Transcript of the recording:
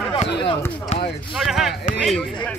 Hey.